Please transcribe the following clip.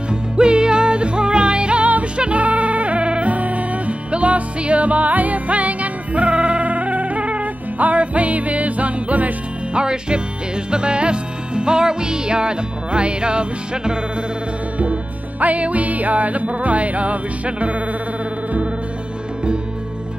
We are the pride of Shannar, glossy of eye, fang and fur. Our fame is unblemished, our ship is the best, for we are the pride of Shannar. Aye, we are the pride of Shannar.